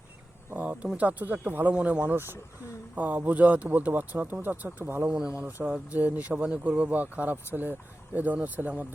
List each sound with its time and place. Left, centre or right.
0.5 s a sound: right
0.9 s speech: right
2.1 s speech: right
2.9 s speech: right
4.8 s speech: right
5.5 s speech: right